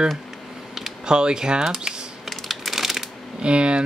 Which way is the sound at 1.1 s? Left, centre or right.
Right.